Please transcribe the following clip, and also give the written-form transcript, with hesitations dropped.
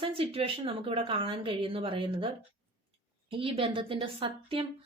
Situation നമുക്കിവിടെ കാണാൻ കഴിയുമെന്ന് പറയുന്നത് ഈ ബന്ധത്തിന്റെ സത്യം.